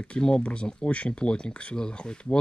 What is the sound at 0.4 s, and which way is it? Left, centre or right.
Speech, left.